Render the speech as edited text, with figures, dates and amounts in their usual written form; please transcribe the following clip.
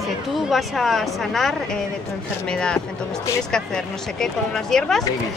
Tú vas a sanar de tu enfermedad, entonces tienes que hacer no sé qué con unas hierbas.